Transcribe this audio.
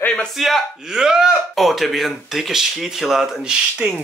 Hey, merci ja. Ja! Oh, ik heb hier een dikke scheet gelaten en die stinkt.